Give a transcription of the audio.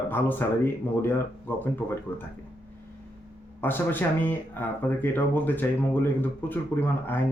ভালো salary Mongolia government provide করে থাকে। পাশাপাশি আমি আপনাদেরকে এটাও বলতে চাই, মঙ্গোলিয়া কিন্তু প্রচুর পরিমাণ আইন।